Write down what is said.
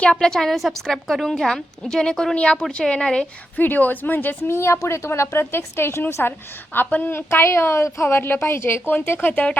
की आपला channel subscribe करून घ्या, जेणेकरून यापुढचे येणारे व्हिडिओज, म्हणजेच मी यापुढे तुम्हाला प्रत्येक स्टेजनुसार आपण काय फवारलं पाहिजे, कोणते खतं.